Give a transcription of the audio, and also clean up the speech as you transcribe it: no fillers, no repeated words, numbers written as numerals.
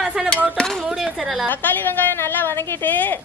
வாசனை போட்டும் மூடி வச்சிடலாம். தக்காளி வெங்காயம் நல்லா வதங்கிட்டு.